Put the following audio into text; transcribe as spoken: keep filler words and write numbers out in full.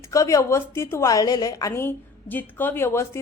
इतकं व्यवस्थित वाळलेलं आहे आणि जितकं व्यवस्थित.